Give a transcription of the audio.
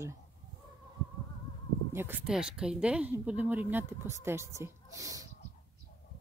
Як стежка йде, і будемо рівняти по стежці.